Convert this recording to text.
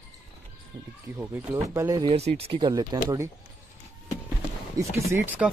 Dicky हो गई close. पहले रियर सीट्स की कर लेते हैं थोड़ी। इसकी सीट्स का।